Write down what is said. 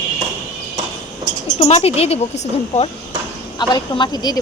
একটু মাটি দিয়ে দেবো কিছুদিন পর, আবার একটু মাটি দিয়ে দেবো।